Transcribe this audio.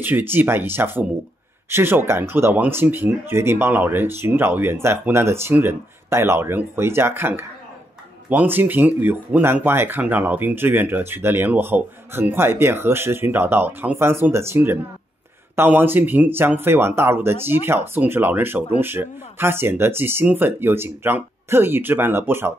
去祭拜一下父母。深受感触的王清平决定帮老人寻找远在湖南的亲人，带老人回家看看。王清平与湖南关爱抗战老兵志愿者取得联络后，很快便核实寻找到唐番松的亲人。当王清平将飞往大陆的机票送至老人手中时，他显得既兴奋又紧张，特意置办了不少。